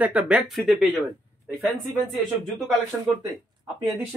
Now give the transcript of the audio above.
একটা ব্যাগ ফ্রিতে পেয়ে যাবেন। এই ফ্যান্সি ফ্যান্সি এসব জুতো কালেকশন করতে আপনি এদিক।